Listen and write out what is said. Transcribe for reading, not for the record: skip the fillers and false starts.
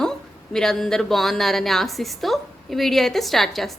మీరందరూ బాగున్నారని ఆశిస్తూ ఈ వీడియో అయితే స్టార్ట్ చేస్తాను.